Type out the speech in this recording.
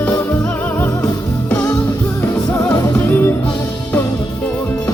아픈 서지.